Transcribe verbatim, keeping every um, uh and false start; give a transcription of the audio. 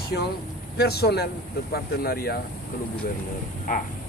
Personnelle de partenariat que le gouverneur a.